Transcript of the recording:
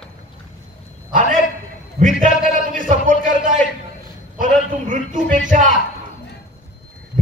अनेक विद्यार्थ्यांना तुम्ही सपोर्ट करताय, परंतु मृत्यूपेक्षा.